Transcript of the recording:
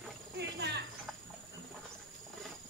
Tidak.